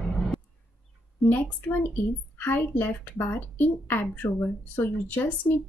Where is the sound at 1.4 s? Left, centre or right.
Left.